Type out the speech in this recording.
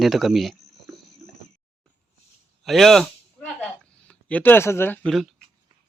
नाही तर कमी आहे. अय, येतोय असं जरा फिरून.